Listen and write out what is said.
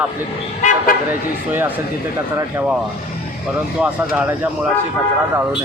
आपली कचऱ्याची सोय असेल तिथे कचरा ठेवावा, परंतु असा झाडाच्या मुळाशी कचरा जाळू नये.